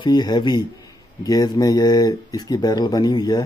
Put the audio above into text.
Heavy gauge में ये इसकी बैरल बनी हुई है।